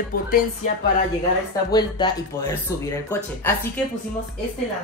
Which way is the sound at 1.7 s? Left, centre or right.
Centre.